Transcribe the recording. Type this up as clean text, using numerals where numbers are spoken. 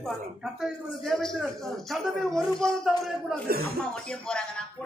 கட்டளை தேவேந்திரன் கடமையில் ஒருபோதும் தவறவே கூடாது. அம்மா ஒட்டியே போறாங்க, நான்.